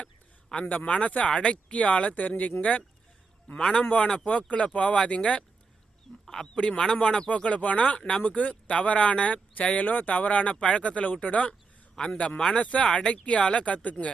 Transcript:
அந்த மனசை அடக்கி ஆள தெரிஞ்சுக்குங்க. மனம் போன போக்கில் போகாதீங்க. அப்படி மனம் போன போக்கில் போனால் நமக்கு தவறான செயலோ தவறான பழக்கத்தில் விட்டுடும். அந்த மனசை அடக்கி ஆள கற்றுக்குங்க.